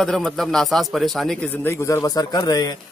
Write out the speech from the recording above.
मतलब नासाज परेशानी की जिंदगी गुजर बसर कर रहे हैं।